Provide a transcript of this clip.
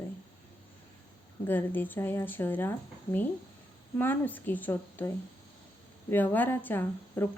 गर्दीच्या या शहरात मी माणुसकी शोधतोय. व्यवहाराच्या.